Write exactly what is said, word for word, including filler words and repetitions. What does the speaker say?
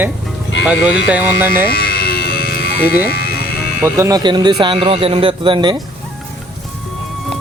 పది రోజులు టైం ఉందండి. ఇది పొద్దున్న ఒక ఎనిమిది, సాయంత్రం ఒక ఎనిమిది ఇస్తుందండి.